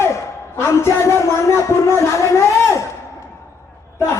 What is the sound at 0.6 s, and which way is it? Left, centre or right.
Speech, left.